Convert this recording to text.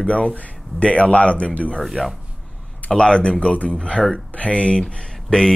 Gone, a lot of them do hurt, y'all. A lot of them go through hurt, pain.